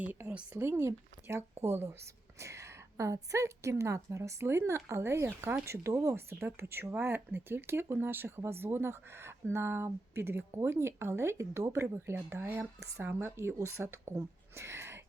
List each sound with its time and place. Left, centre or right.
0.3 s speech: right
0.6 s a woman's voice: right
13.3 s speech: right